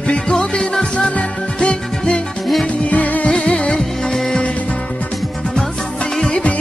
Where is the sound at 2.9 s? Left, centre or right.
Left.